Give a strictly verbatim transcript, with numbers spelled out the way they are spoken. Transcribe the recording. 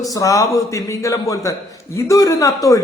സ്രാവ്, തിമിംഗലം പോലത്തെ ഇതൊരു നത്തോ.